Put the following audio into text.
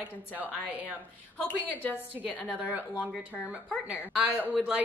And so I am hoping it just to get another longer term partner. I would like